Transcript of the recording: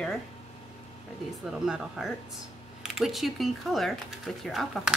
Here are these little metal hearts, which you can color with your alcohol.